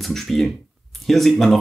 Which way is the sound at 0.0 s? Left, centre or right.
Centre.